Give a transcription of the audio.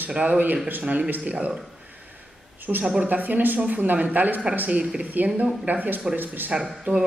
Profesorado y el personal investigador. Sus aportaciones son fundamentales para seguir creciendo. Gracias por expresar todo.